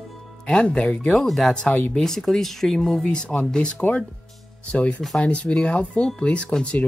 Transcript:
And there you go. That's how you basically stream movies on Discord. So if you find this video helpful, please consider